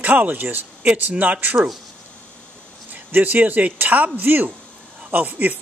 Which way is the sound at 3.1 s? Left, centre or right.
Right.